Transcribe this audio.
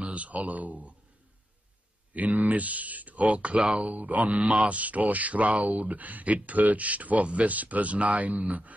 Hollow. In mist or cloud, on mast or shroud, it perched for vespers nine.